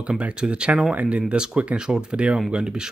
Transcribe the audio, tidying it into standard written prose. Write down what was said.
Welcome back to the channel, and in this quick and short video I'm going to be